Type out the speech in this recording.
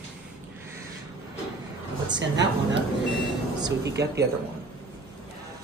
Let's send that one up so we can get the other one.